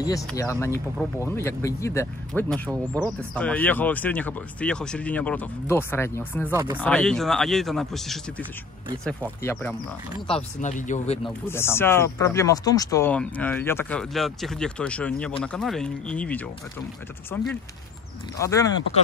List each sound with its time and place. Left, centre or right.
0.0 s speech: centre
6.5 s speech: centre
6.8 s speech: centre
10.2 s speech: centre
11.2 s speech: centre